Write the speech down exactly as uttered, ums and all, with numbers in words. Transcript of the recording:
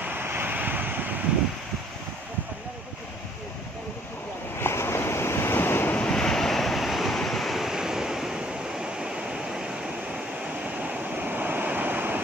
तो पन्ना देखो कितना देखो सूख जाता है।